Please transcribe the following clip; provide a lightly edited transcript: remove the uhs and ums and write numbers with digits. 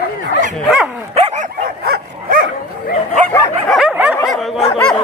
예. 아이고, 아이고, 아이고, 아이고.